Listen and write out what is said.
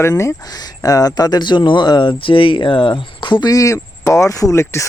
পারেননি, তাদের জন্য যেই খুবই পাওয়ারফুল একটি।